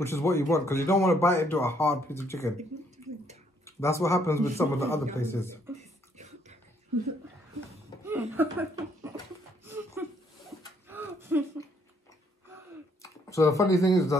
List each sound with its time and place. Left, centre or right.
0.0 s speech: centre
3.6 s speech: centre
6.1 s a sound: centre
8.0 s chuckle: centre
10.9 s a sound: centre
13.0 s speech: centre